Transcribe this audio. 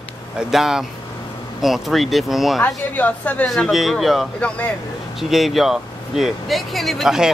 A dime on 3 different ones. I gave y'all 7 and I'm a girl. It don't matter. She gave y'all, yeah. They can't even do